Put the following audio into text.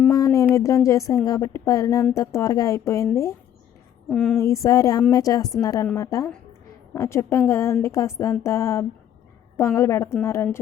అమ్మ నేను ఇద్దరం చేసాం కాబట్టి పని అంతా త్వరగా అయిపోయింది. ఈసారి అమ్మే చేస్తున్నారనమాట. చెప్పాం కదండి కాస్తంత పొంగలు పెడుతున్నారని.